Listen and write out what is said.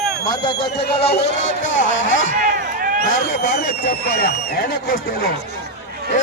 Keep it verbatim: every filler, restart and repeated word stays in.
ಮತಗಜಗಳ ಹೋರಾಟ. ಆಹಾ. ಬರ್ಲಿ ಬರ್ಲಿ ಚಪ್ಪಾಳೆ. ಏನೇ ಕೊಡ್ತೇನೆ.